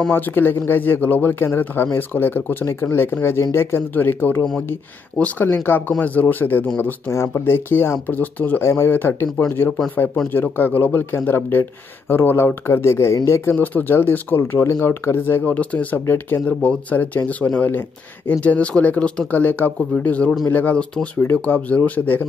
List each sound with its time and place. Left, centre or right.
0.1 s speech: left
2.6 s speech: left
8.1 s speech: left
8.6 s speech: left
8.9 s speech: left
13.1 s speech: left
13.5 s speech: left
14.6 s speech: left
16.1 s speech: left
16.4 s speech: left
19.3 s speech: left
20.7 s speech: centre
21.2 s speech: left